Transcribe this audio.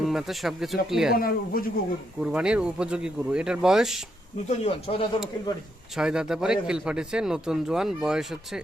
মাথা সবকিছু ক্লিয়ার। কুরবানির উপযোগী গরু। কুরবানির উপযোগী গরু। এটার বয়স? নতুন জীবন, 6 দাঁতের খেল পাঠিয়েছে। 6 দাঁতে পরে খিল ফাটেছে, নতুন জোয়ান, বয়স হচ্ছে।